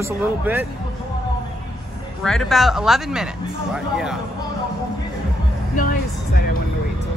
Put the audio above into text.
Just a little bit. Right about 11 minutes. Right, yeah. No, I just decided I wanted to wait until